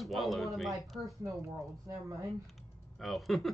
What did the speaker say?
Swallowed me. One of my personal worlds. Never mind. Oh.